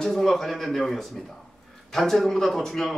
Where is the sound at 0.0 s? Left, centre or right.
Centre.